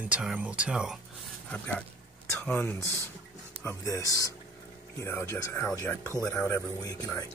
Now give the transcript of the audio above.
And time will tell. I've got tons of this, you know, just algae. I pull it out every week and I